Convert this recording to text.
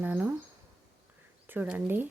చూడండి.